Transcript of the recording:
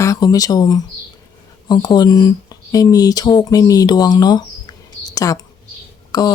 คุณผู้ชม บางคนไม่มีโชคไม่มีดวงเนาะ จับ ก็